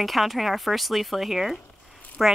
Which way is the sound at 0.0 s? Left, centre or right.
Centre.